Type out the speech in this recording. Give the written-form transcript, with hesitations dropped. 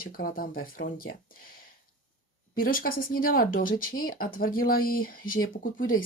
Čekala tam ve frontě. Piroška se s ní dala do řeči a tvrdila jí, že pokud půjde.